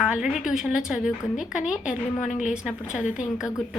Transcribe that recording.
Already ట్యూషన్లో చదువుకుంది, కానీ early morning లేచినప్పుడు చదివితే ఇంకా గుర్తు.